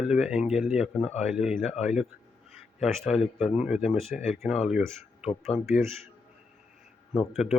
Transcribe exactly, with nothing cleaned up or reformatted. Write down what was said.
Ve engelli yakını aylığı ile aylık yaşlı aylıklarının ödemesi erkine alıyor. Toplam bir nokta dört.